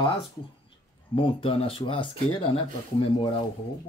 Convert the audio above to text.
Churrasco, montando a churrasqueira, né, para comemorar o roubo.